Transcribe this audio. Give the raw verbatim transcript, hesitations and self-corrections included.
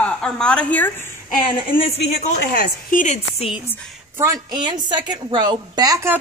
Armada here, and in this vehicle it has heated seats, front and second row, backup.